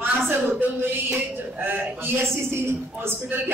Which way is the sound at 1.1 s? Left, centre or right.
Right.